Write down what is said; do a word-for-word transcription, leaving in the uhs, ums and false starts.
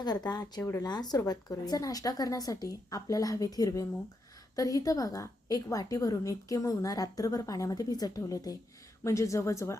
करता आजच्या व्हिडिओला सुरुवात करूया. नाश्ता करण्यासाठी आपल्याला हवेत हिरवे मूग. तर इथं बघा, एक वाटी भरून इतके मूग ना रात्रभर पाण्यामध्ये भिजत ठेवले होते, म्हणजे जवळजवळ.